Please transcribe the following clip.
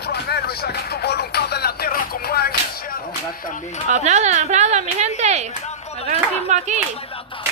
Anhelo y se haga tu voluntad en la tierra como en el cielo. También. Aplaudan, aplaudan, mi gente. Acá el aquí.